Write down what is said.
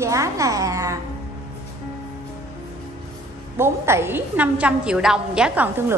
Giá là 4 tỷ 500 triệu đồng, giá còn thương lượng.